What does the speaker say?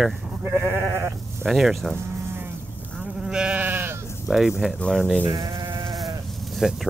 Right here, son. Babe hadn't learned any scent.